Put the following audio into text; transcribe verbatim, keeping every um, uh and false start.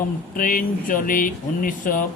Train চলে উনিশশো।